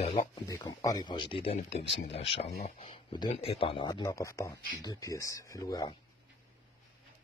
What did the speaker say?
يلا بكم arrivage جديدة، نبدا بسم الله ان شاء الله بدون اطاله. عندنا قفطان deux pièces في الواعر.